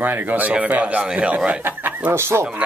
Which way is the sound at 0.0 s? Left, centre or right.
Right.